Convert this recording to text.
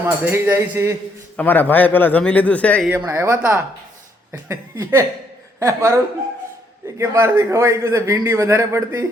બેસી જાય છે. અમારા ભાઈએ પેલા જમી લીધું છે, એ હમણાં આવ્યા હતા. મારું કે મારાથી ખવાઈ ગયું છે, ભીંડી વધારે પડતી.